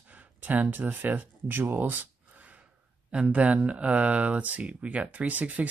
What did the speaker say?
10 to the fifth joules. And then, let's see, we got 3 sig fig.